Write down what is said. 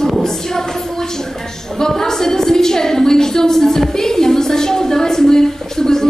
Вопрос. Вообще вопросы очень хорошо. Вопросы — это замечательно, мы их ждем с нетерпением, но сначала давайте мы, чтобы